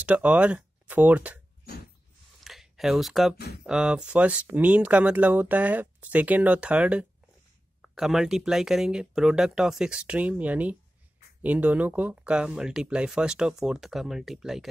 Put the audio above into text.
और फोर्थ है उसका फर्स्ट मीन का मतलब होता है सेकेंड और थर्ड का मल्टीप्लाई करेंगे, product of extreme यानी इन दोनों को का मल्टीप्लाई, फर्स्ट और फोर्थ का मल्टीप्लाई करेंगे।